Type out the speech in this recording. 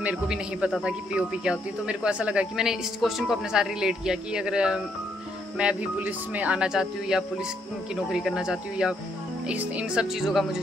मेरे को भी नहीं पता था कि पीओपी क्या होती है। तो मेरे को ऐसा लगा कि मैंने इस क्वेश्चन को अपने साथ रिलेट किया कि अगर मैं भी पुलिस में आना चाहती हूँ या पुलिस की नौकरी करना चाहती हूँ या इन सब चीज़ों का मुझे।